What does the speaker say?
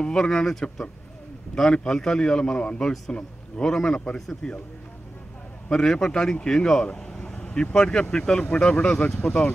ఎవరినైనా చెప్తారు. దాని ఫలితాలు ఇవాళ మనం అనుభవిస్తున్నాం. ఘోరమైన పరిస్థితి ఇవాళ. మరి రేపటి నాడు ఇంకేం కావాలి? ఇప్పటికే పిట్టలు పిటాపిటా చచ్చిపోతా ఉన్నారు.